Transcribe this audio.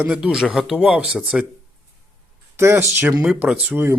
Не дуже готувався, це те, з чим ми працюємо.